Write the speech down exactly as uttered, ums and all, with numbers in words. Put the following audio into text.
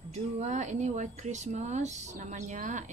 Dua, ini White Christmas namanya.